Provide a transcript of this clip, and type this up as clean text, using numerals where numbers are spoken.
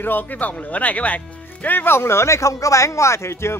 Cái vòng lửa này các bạn, cái vòng lửa này không có bán ngoài thị trường.